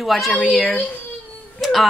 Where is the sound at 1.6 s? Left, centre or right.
Centre.